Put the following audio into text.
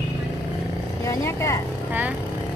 Giờ nhá cả. Hả?